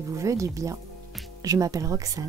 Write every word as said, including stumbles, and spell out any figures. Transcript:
Vous veut du bien. Je m'appelle Roxane.